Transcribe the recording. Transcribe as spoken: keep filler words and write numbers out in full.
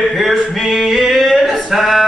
Pierced me in the side.